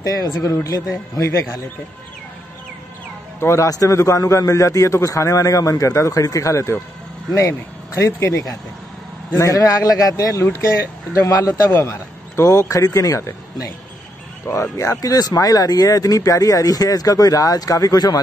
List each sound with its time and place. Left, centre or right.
0.0 s speech: left
3.3 s speech: left
9.3 s speech: left